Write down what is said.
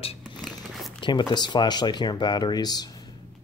Came with this flashlight here and batteries.